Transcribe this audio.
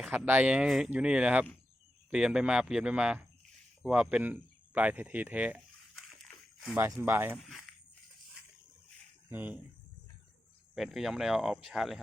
ขัดไดอยู่นี่นะครับ เปลี่ยนไปมาเปลี่ยนไปมาเพราะว่าเป็นปลายเทแท้ สบายสบายครับ นี่ เป็ดก็ยังไม่ได้เอาออกชาร์จเลยครับ